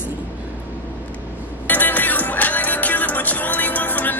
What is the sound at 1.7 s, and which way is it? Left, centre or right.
Music, left.